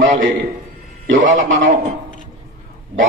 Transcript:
ఉండాలి. ఇవాళ మనం.